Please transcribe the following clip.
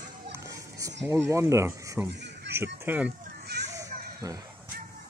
Small wonder from Japan.